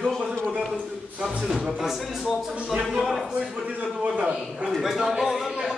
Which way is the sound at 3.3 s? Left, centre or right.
Right.